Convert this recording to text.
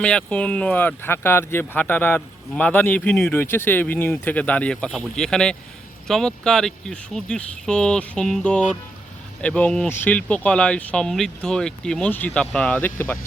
আমি এখন ঢাকার যে ভাটারার মাদানী এভিনিউ রয়েছে সেই এভিনিউ থেকে দাঁড়িয়ে কথা বলছি। এখানে চমৎকার একটি সুদৃশ্য, সুন্দর এবং শিল্পকলায় সমৃদ্ধ একটি মসজিদ আপনারা দেখতে পাচ্ছেন।